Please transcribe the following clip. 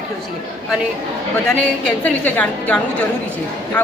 છે અને બધાને કેન્સર વિશે જાણવું જરૂરી છે. આ.